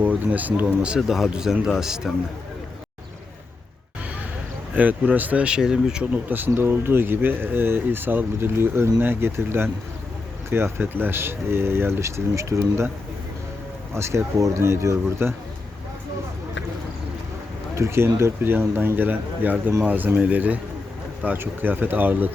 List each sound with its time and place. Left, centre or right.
0.0 s speech: right; by 2.0 s centre
4.7 s a man's voice: right
6.2 s speech: right
13.9 s speech: right
17.7 s a man's voice: right